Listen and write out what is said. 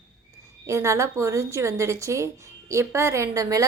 இது நல்லா பொரிஞ்சு வந்துடுச்சு. இப்போ 2 மிளகு.